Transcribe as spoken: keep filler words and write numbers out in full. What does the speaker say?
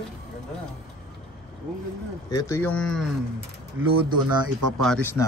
Ganda na. Oh, ganda. Ito yung ludo na ipapares na.